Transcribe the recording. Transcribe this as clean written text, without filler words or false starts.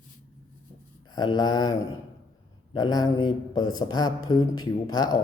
ด้านล่างนี่เปิดสภาพพื้นผิวพระออก